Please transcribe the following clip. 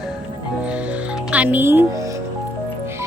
आणि.